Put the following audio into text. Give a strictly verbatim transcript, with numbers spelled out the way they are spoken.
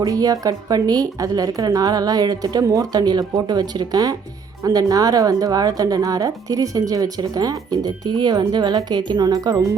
பொடியாக கட் பண்ணி அதில் இருக்கிற நாரெல்லாம் எடுத்துகிட்டு மோர் தண்ணியில் போட்டு வச்சுருக்கேன். அந்த நாரை வந்து வாழைத்தண்டு நாரை திரி செஞ்சு வச்சுருக்கேன். இந்த திரியை வந்து விளக்கு ஏற்றினோன்னாக்கா ரொம்ப.